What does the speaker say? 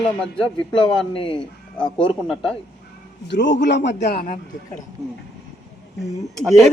మధ్య విప్లవాన్ని కోరుకున్నట్ట? ద్రోహుల మధ్య అనద్దు ఇక్కడ. అంటే.